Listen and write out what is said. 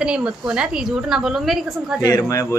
इतनी हिम्मत कोन्या थी, झूठ ना बोलो, मेरी कसम खा। फिर मैं।